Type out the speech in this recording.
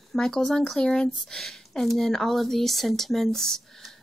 Michael's on clearance, and then all of these sentiments.